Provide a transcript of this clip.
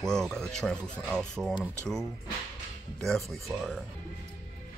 Well, got a translucent outsole on them too. Definitely fire.